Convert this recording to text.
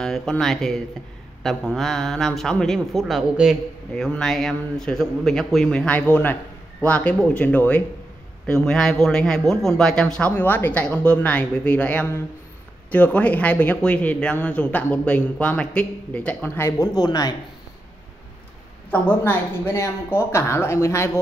Con này thì tầm khoảng 50-60 lít một phút là ok. Thì hôm nay em sử dụng cái bình ắc quy 12V này qua cái bộ chuyển đổi từ 12V lên 24V 360W để chạy con bơm này, bởi vì là em chưa có hệ hai bình ắc quy thì đang dùng tạm một bình qua mạch kích để chạy con 24V này. Dòng bơm này thì bên em có cả loại 12V.